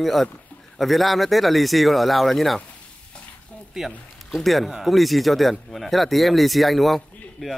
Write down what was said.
Ở Việt Nam đấy Tết là lì xì, còn ở Lào là như nào? Cũng tiền. Cũng tiền, cũng lì xì cho tiền. Thế là tí em lì xì anh đúng không? Được.